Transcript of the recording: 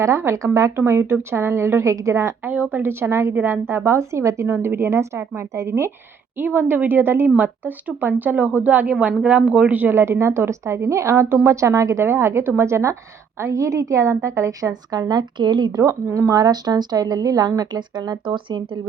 Welcome back to my YouTube channel. ಎಲ್ಲರೂ ಹೇಗಿದ್ದೀರಾ? I hope ಎಲ್ಲರೂ ಚೆನ್ನಾಗಿದ್ದೀರಾ ಅಂತ ಭಾವಿಸಿ ಇವತ್ತಿನ ಒಂದು ವಿಡಿಯೋನ ಸ್ಟಾರ್ಟ್ ಮಾಡ್ತಾ ಇದ್ದೀನಿ. ಈ ಒಂದು ವಿಡಿಯೋದಲ್ಲಿ ಮತ್ತಷ್ಟು ಪಂಚಲೋಹದ್ದು ಹಾಗೆ 1 ಗ್ರಾಮ್ ಗೋಲ್ಡ್ ಜ್ಯುವೆಲರಿನ ತೋರಿಸ್ತಾ ಇದ್ದೀನಿ. ತುಂಬ ಚೆನ್ನಾಗಿದ್ದಾವೆ. ಹಾಗೆ ತುಂಬ ಜನ ಈ ರೀತಿಯಾದಂಥ ಕಲೆಕ್ಷನ್ಸ್ಗಳನ್ನ ಕೇಳಿದರು, ಮಹಾರಾಷ್ಟ್ರನ್ ಸ್ಟೈಲಲ್ಲಿ ಲಾಂಗ್ ನೆಕ್ಲೆಸ್ಗಳನ್ನ ತೋರಿಸಿ ಅಂತೇಳ್ಬಿಟ್ಟು.